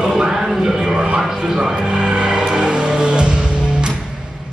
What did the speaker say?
The land of your heart's desire.